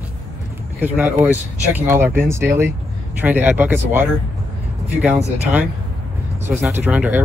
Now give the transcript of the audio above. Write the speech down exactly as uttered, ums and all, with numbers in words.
Because we're not always checking all our bins daily, trying to add buckets of water, a few gallons at a time, so as not to drown our air.